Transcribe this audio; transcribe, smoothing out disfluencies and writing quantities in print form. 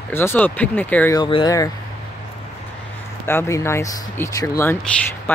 There's also a picnic area over there. That'll be nice. Eat your lunch.